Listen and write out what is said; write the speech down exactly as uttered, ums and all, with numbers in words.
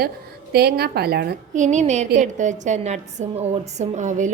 തേങ്ങാപ്പാലാണ്. ഇനി നേരത്തെ എടുത്തു വെച്ച നട്ട്സും ഓട്സും അവലും.